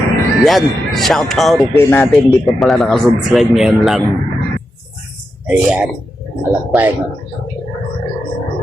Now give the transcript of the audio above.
Yan, shout out. Okay natin, di pa pala nakasubscribe ngayon lang. Ayan, malakpay, no?